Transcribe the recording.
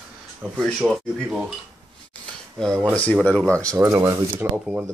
I'm pretty sure a few people want to see what they look like. So anyway, we're just going to open one of the